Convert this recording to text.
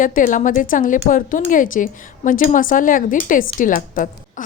या तेलामध्ये चांगले परतून घ्यायचे, म्हणजे मसाले अगदी टेस्टी लागतात.